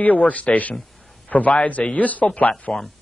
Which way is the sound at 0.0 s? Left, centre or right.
Left.